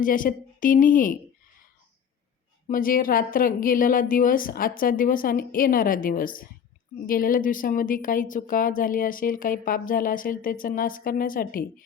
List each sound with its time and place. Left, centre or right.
0.0 s a woman's voice: left
2.6 s a woman's voice: left